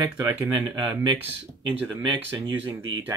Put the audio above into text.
That I can then mix into the mix and using the